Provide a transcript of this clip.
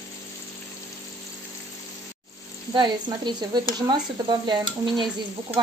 Далее, смотрите, в эту же массу добавляем, у меня здесь буквально